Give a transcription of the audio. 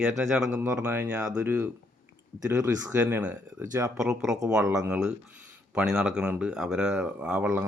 കയറ്റുന്ന ചടങ്ങെന്ന് പറഞ്ഞു കഴിഞ്ഞാൽ അതൊരു ഇത്തിരി റിസ്ക് തന്നെയാണ്. എന്ന് വെച്ചാൽ അപ്പുറം ഇപ്പുറമൊക്കെ വള്ളങ്ങൾ പണി നടക്കുന്നുണ്ട്. അവരെ ആ വള്ളങ്ങൾ.